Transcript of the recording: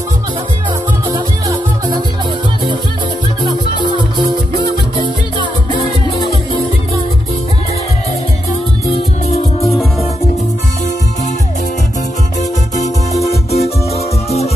Palmas arriba, las palmas arriba, las palmas arriba, que suene, que suene, que suene las palmas. Y una vueltecita, y una vueltecita.